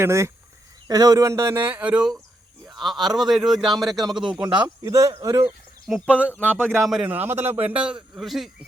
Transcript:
ഏകദേശം ഒരു വെണ്ട തന്നെ ഒരു 60-70 ഗ്രാം വരെയൊക്കെ നമുക്ക് തൂക്കമുണ്ടാകും. ഇത് ഒരു 30-40 ഗ്രാം വരെയാണ്. ആ മാത്രമല്ല വെണ്ട കൃഷി.